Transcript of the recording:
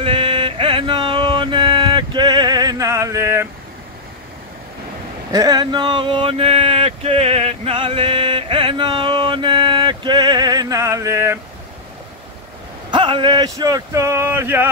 Enone kenale, enone kenale, enone kenale. Ale shoktor.